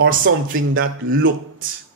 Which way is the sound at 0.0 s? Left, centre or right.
Right.